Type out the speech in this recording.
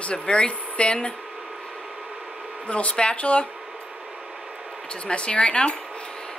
This is a very thin little spatula, which is messy right now.